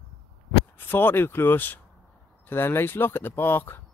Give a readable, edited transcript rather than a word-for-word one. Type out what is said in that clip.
Far too close to them lights. Look at the bark.